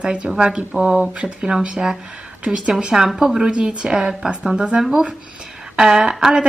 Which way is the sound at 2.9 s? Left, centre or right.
Right.